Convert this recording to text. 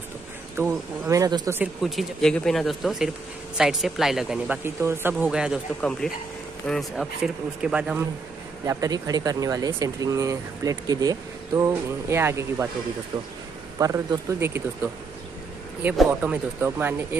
तो हमें ना दोस्तों सिर्फ कुछ ही जगह पे ना दोस्तों सिर्फ साइड से प्लाई लगानी, बाकी तो सब हो गया दोस्तों कंप्लीट। अब सिर्फ उसके बाद हम लैपटर ही खड़े करने वाले हैं सेंटरिंग प्लेट के लिए, तो ये आगे की बात होगी दोस्तों। पर दोस्तों देखिए दोस्तों ये बॉटम है दोस्तों, अब मानने।